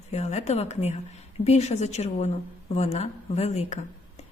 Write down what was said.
Фіолетова книга більша за червону, вона велика.